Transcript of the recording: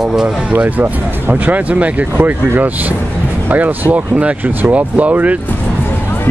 All the place, but I'm trying to make it quick because I got a slow connection to upload it.